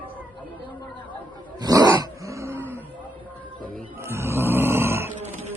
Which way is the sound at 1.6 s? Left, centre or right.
Right.